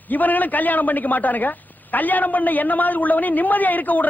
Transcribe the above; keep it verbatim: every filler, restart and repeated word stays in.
இவனுங்களும் கல்யாணம் பண்ணிக்க மாட்டானுங்க. கல்யாணம் பண்ண என்ன மாதிரி உள்ளவனே நிம்மதியா இருக்க விடுற.